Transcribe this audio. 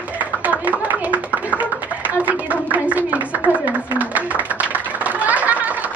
아, 민망해. 아직 이런 관심이 익숙하지 않습니다.